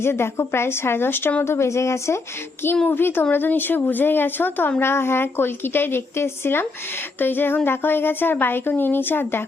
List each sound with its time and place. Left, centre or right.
0.0 s a woman's voice: left
2.9 s a woman's voice: left